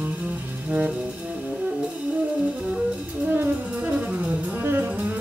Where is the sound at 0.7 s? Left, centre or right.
Centre.